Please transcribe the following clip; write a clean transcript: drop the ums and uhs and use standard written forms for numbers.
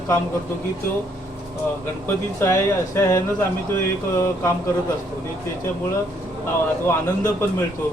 काम करतो की तो गणपतीचा आहे अशा ह्यानंच आम्ही तो एक काम करत असतो आणि त्याच्यामुळं तो आनंद पण मिळतो.